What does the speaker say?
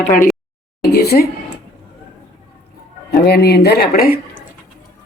પાડી ગયું છે. હવે એની અંદર આપણે